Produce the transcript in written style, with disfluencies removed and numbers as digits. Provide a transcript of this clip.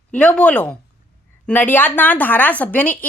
લો બોલો, નડિયાદના ધારાસભ્યની.